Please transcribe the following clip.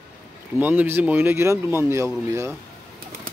Dumanlı bizim oyuna giren dumanlı yavrum ya.